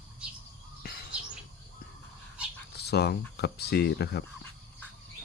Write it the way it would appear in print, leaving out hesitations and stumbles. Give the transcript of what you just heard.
2 กับ 4 นะครับ